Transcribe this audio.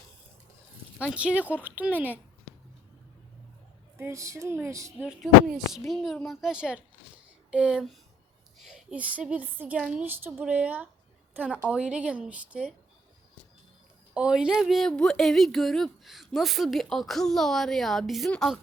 Lan kedi korkuttun beni. 5 yıl mı geçti, 4 yıl mı geçti bilmiyorum arkadaşlar. İşte birisi gelmişti buraya. Bir tane aile gelmişti. Aile ve bu evi görüp nasıl bir akılla var ya. Bizim.